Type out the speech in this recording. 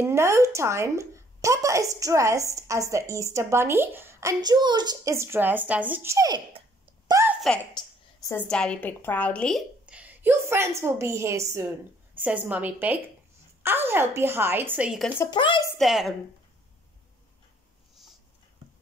In no time, Peppa is dressed as the Easter Bunny and George is dressed as a chick. Perfect, says Daddy Pig proudly. Your friends will be here soon, says Mummy Pig. I'll help you hide so you can surprise them.